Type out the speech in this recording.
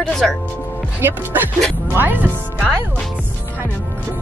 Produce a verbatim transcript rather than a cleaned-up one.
Dessert. Yep. Why does the sky look kind of cool?